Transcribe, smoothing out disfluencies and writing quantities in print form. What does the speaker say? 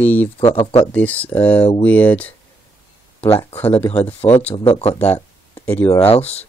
I've got this weird black colour behind the font. I've not got that anywhere else.